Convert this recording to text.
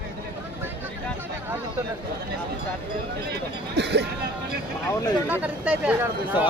So.